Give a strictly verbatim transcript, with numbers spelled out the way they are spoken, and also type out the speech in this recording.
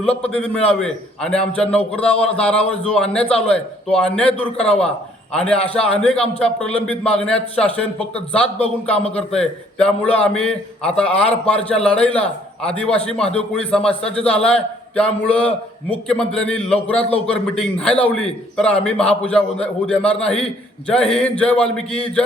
सुलभ पद्धतीने मिळावे आणि आमच्या नोकरदारावर दारावर जो अन्याय चालू आहे तो अन्याय दूर करावा. आणि अशा अनेक आमच्या प्रलंबित मागण्यात शासन फक्त जात बघून कामं करतंय. त्यामुळं आम्ही आता आर पारच्या लढाईला आदिवासी महादेव कोळी समाज सज्ज झालाय. त्यामुळं मुख्यमंत्र्यांनी लवकरात लवकर मिटिंग नाही लावली तर आम्ही महापूजा होऊ देणार नाही. जय हिंद, जय वाल्मिकी, जय.